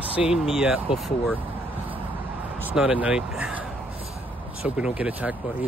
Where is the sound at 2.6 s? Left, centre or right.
Centre.